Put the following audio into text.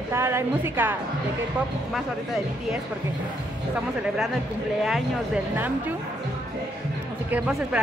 Hay música de K-pop, más ahorita de BTS, porque estamos celebrando el cumpleaños del Namjoon. Así que vamos a esperar.